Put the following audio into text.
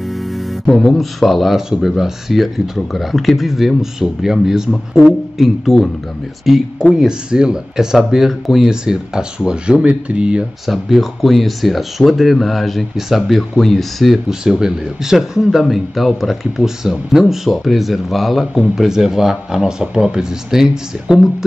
Bom, vamos falar sobre a bacia hidrográfica, porque vivemos sobre a mesma ou em torno da mesma. E conhecê-la é saber conhecer a sua geometria, saber conhecer a sua drenagem e saber conhecer o seu relevo. Isso é fundamental para que possamos não só preservá-la, como preservar a nossa própria existência, como